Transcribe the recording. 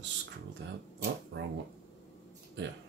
Screw that. Oh, wrong one. Yeah.